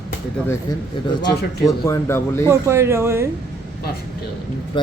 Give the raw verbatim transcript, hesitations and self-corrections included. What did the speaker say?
এটা দেখেন, এটা হচ্ছে four point double eight. Four point double eight. বাষট্টি হাজার।